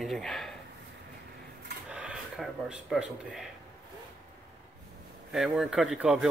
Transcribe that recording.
Kind of our specialty. And we're in Country Club Hill.